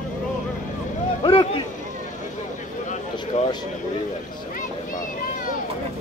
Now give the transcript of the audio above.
Točkaši nagurivali se, nema.